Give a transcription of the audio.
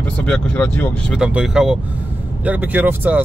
By sobie jakoś radziło, gdzieś by tam dojechało. Jakby kierowca